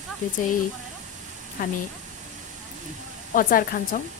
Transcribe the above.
त्यो चाहिँ हामी अचार खान्छौँ।